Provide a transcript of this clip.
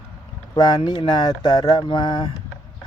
Pāṇinā talamāhacca